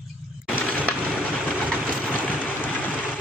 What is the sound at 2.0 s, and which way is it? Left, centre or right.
Vehicle, left.